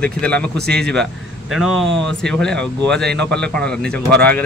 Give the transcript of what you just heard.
ଦେଖିଦେଲେ ଆମେ ଖୁସି ହେଇଯିବା। ତେଣୁ ସେଇଭଳିଆ ଆଉ ଗୋଆ ଯାଇ ନ ପାରିଲେ କ'ଣ ହେଲା, ନିଜ ଘର ଆଗରେ।